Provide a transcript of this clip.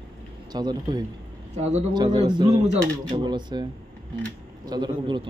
চার্জারটা খুব হেভি। চার্জারটা চার্জার আছে, দ্রুত চার্জ কেবল আছে। চার্জারটা খুব দ্রুত।